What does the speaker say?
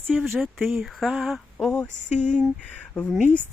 Вже тиха осінь, в місті.